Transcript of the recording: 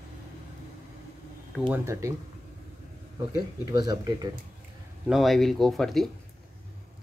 2113. Okay, it was updated. Now I will go for the